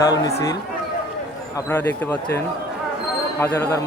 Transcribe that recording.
বিশাল মিছিল আপনারা দেখতে পাচ্ছেন, হাজার হাজার।